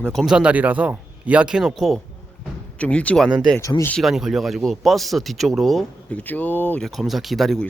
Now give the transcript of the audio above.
오늘 검사 날이라서 예약해놓고 좀 일찍 왔는데 점심시간이 걸려가지고 버스 뒤쪽으로 이렇게 쭉 이제 검사 기다리고.